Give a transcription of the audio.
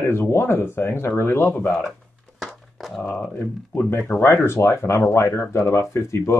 Is one of the things I really love about it. It would make a writer's life, and I'm a writer, I've done about 50 books.